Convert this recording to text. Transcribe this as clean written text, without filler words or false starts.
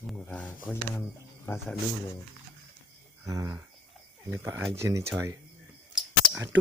Tunggu lah, kau jangan masak dulu. Nah, ini Pak Haji nih coy. Aduh.